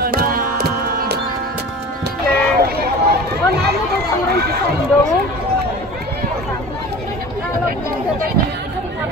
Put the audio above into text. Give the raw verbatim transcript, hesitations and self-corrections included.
Oh, nah, ini. Kalau belajar bahasa Indonesia.